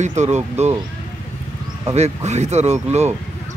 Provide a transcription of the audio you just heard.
तो रोक दो, अबे कोई तो रोक लो।